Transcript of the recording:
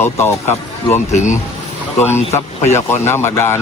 เขาตอกครับรวมถึง กรมทรัพยากรน้ำบาดาล